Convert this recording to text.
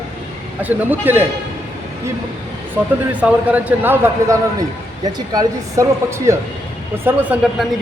असे नमूद केले आहे की स्वातंत्र्यवीर सावरकरांचे नाव झाकले जाणार नाही, याची काळजी सर्व पक्षीय व सर्व संघटनांनी.